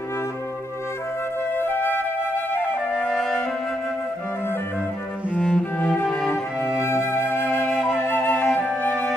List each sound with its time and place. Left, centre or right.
1.6 s flute: left
3.1 s music: centre
5.4 s cello: centre
6.0 s music: centre
6.8 s flute: left
7.6 s flute: centre
7.9 s flute: left